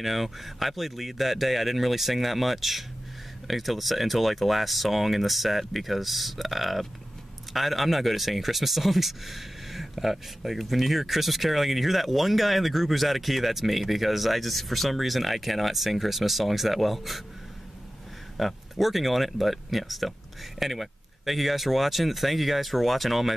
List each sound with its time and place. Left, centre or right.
0.0 s speech: centre
18.4 s speech: centre